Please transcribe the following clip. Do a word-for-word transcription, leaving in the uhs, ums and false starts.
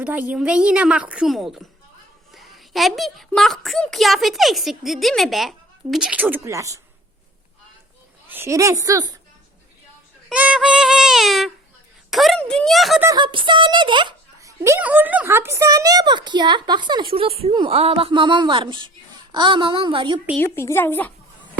Buradayım ve yine mahkum oldum. Yani bir mahkum kıyafeti eksikti, değil mi be? Gıcık çocuklar. Şirin, sus. Karım dünya kadar hapishanede. Benim oğlum hapishaneye bak ya. Baksana, şurada suyum. Aa bak, mamam varmış. Aa, mamam var. Yuppi yuppi, güzel güzel.